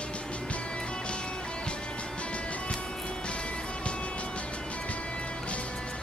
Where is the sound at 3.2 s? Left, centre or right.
Left.